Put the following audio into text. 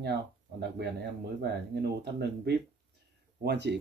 Nhau. Còn đặc biệt là em mới về những cái lô thắt lưng VIP. Các anh chị.